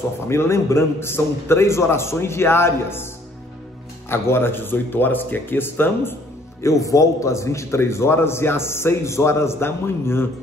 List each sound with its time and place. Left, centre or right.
0.3 s a man's voice: left
4.1 s a man's voice: left
6.6 s a man's voice: left